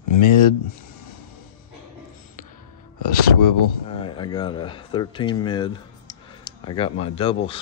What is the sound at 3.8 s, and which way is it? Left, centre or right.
Speech, centre.